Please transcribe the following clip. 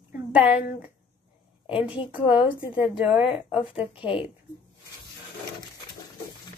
Bang! And he closed the door of the cave.